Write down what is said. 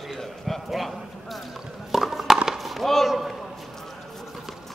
Hola.